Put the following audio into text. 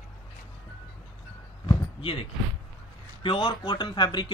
ये देखिए pure cotton fabric.